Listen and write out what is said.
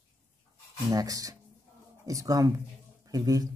Next, इसको हम फिर भी।